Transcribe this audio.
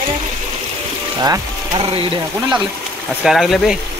हा. अरे इड्या, कोणा लागलं? असं काय लागलं बे?